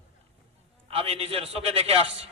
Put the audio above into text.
আমি নিজের চোখে দেখে আসছি।